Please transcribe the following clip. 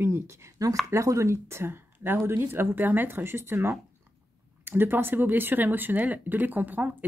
Unique. Donc, la rhodonite. La rhodonite va vous permettre justement de penser vos blessures émotionnelles, de les comprendre et